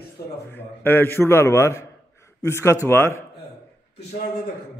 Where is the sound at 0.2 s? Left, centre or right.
Left.